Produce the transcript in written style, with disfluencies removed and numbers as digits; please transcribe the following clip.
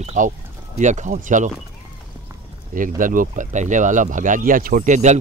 खाओ, ये खाओ, चलो। एक दल वो पहले वाला भगा दिया छोटे दल।